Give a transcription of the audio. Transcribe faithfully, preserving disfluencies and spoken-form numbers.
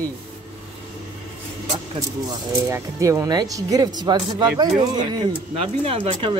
Бад кади бува. Э, яка девонае чӣ гирифтӣ? Бад бад мегирӣ. Набинанд ака.